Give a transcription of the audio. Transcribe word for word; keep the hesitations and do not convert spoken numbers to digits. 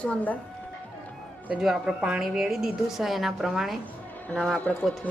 અંદર. તો જો આપણે પાણી વેડી દીધું છે એના પ્રમાણે, અને હવે આપણે કોથમીર.